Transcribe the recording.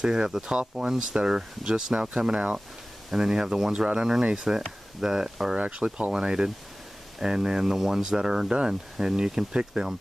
So you have the top ones that are just now coming out, and then you have the ones right underneath it that are actually pollinated, and then the ones that are done, and you can pick them.